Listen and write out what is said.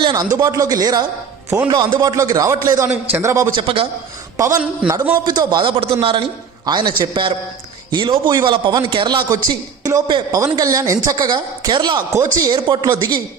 అందుబాటులోకి లేరా, ఫోన్లో అందుబాటులోకి రావట్లేదు అని చంద్రబాబు చెప్పగా పవన్ నడుమునొప్పితో బాధపడుతున్నారని ఆయన చెప్పారు. ఈలోపు ఇవాళ పవన్ కేరళకు వచ్చి ఈలోపే పవన్ కళ్యాణ్ ఎంచక్కగా కేరళ కోచి ఎయిర్పోర్ట్లో దిగి.